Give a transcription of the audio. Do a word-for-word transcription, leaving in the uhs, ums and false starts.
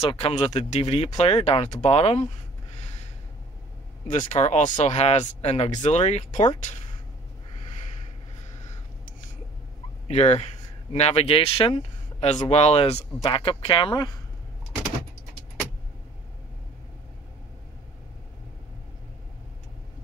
Also comes with a D V D player down at the bottom. This car also has an auxiliary port, your navigation, as well as backup camera.